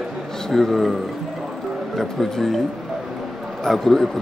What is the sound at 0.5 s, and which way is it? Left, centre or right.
Speech, centre.